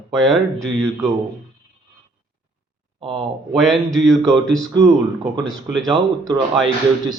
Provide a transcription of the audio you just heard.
Where do you go? When do you go to school? কখন স্কুলে যাও? উত্তর, I go to